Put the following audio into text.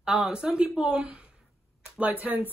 Some people like tend